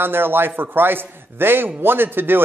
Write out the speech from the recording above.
their life for Christ. They wanted to do it.